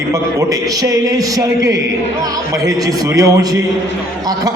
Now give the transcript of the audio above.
दीपक कोटे, शैलेश शेळके, महेशजी सूर्यवंशी.